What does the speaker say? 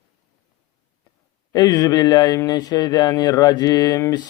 Euzubillahimineşşeytanirracim.